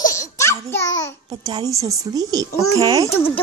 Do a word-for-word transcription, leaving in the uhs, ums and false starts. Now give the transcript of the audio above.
Daddy, but Daddy's asleep, okay?